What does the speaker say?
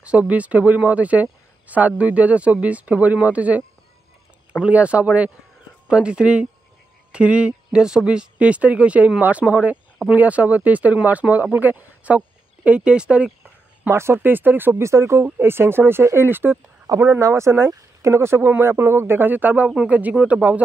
24 ফেব্ৰুৱাৰী মাহত হৈছে। 7/2/2024 ফেব্ৰুৱাৰী মাহত হৈছে। আপোনালোকে ইয়াত চাব পাৰে, 23/3/2024, 23 তাৰিখ হৈছে এই মাৰ্চ মাহৰে। আপোনালোকে ইয়াত চাব, 23 তাৰিখ মাৰ্চ মাহত। আপোনালোকে চাওক, এই 23 তাৰিখ মাৰ্চৰ 23 তাৰিখ, 24 তাৰিখো এই চেংচন হৈছে। এই লিষ্টটোত আপোনাৰ নাম আছে নাই কেনেকৈ চাব, মই আপোনালোকক দেখাইছোঁ। তাৰ পৰা আপোনালোকে যিকোনো এটা ব্ৰাউজাৰ।